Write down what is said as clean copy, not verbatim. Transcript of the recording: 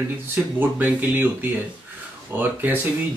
सिर्फ vote bank के लिए होती है और कैसे भी।